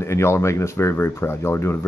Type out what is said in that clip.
And y'all are making us very, very proud. Y'all are doing a